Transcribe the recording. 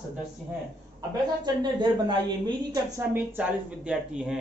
सदस्य हैं। अब ऐसा चंडे ढेर बनाइए। मेरी कक्षा में 40 विद्यार्थी हैं।